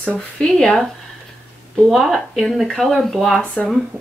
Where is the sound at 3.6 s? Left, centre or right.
Left.